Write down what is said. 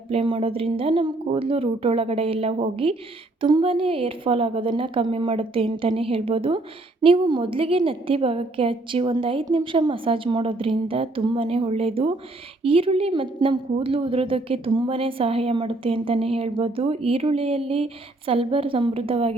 Apply ಮಾಡೋದ್ರಿಂದ ನಮ್ಮ ಕೂದಲು ರೂಟ್ ಒಳಗಡೆ ಎಲ್ಲ ಹೋಗಿ ತುಂಬಾ ಹೇರ್ ಫಾಲ್ ಆಗೋದನ್ನು ಕಮ್ಮಿ ಮಾಡುತ್ತೆ ಅಂತಲೇ ಹೇಳ್ಬೋದು. ನೀವು ಮೊದಲಿಗೆ ನೆತ್ತಿ ಭಾಗಕ್ಕೆ ಹಚ್ಚಿ ಒಂದು 5 ನಿಮಿಷ ಮಸಾಜ್ ಮಾಡೋದ್ರಿಂದ ತುಂಬಾ ಒಳ್ಳೆಯದು. ಈರುಳ್ಳಿ ಮತ್ತು ನಮ್ಮ ಕೂದಲು ಉದುರೋದಕ್ಕೆ ತುಂಬಾ ಸಹಾಯ ಮಾಡುತ್ತೆ ಅಂತಲೇ ಹೇಳ್ಬೋದು. ಈರುಳ್ಳಿಯಲ್ಲಿ ಸಲ್ಫರ್ ಸಮೃದ್ಧವಾಗಿ.